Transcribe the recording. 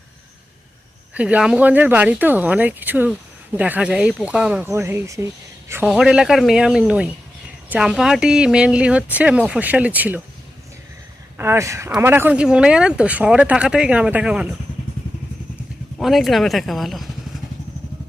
গ্রামগঞ্জের বাড়ি তো অনেক কিছু দেখা যায়, এই পোকা মাকড় এই সেই। শহর এলাকার মেয়ে আমি নই। চাম্পাহাটি মেনলি হচ্ছে মফস্বলই ছিল। আর আমার এখন কি মনে জানেন তো, শহরে থাকা থেকে গ্রামে থাকা ভালো, অনেক গ্রামে থাকা ভালো।